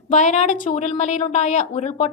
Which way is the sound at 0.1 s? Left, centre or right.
Left.